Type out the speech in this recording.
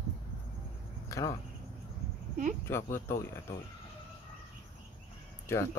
ខាងនោះជួយអាពើតូចអាតូចជួយអា។